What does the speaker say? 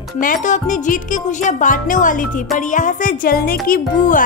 मैं तो अपनी जीत की खुशियाँ बांटने वाली थी, पर यहाँ से जलने की बू।